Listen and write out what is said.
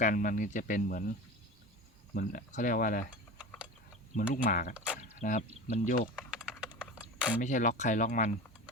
กันมันจะเป็นเหมือน เขาเรียกว่าอะไร เหมือนลูกหมากนะครับ มันโยก มันไม่ใช่ล็อกใครล็อกมัน